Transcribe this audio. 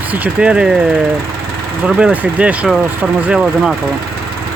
Всі чотири зробили сліди, що стормозило одинаково.